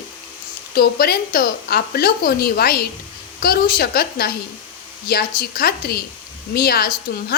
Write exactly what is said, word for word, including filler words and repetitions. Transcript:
तोपर्यंत आपलं कोणी वाईट करू शकत नाही, याची खात्री मी आज तुम्हा.